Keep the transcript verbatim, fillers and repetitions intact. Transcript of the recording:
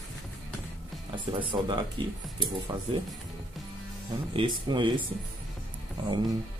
Aí você vai soldar aqui, que eu vou fazer. Esse com esse. Um.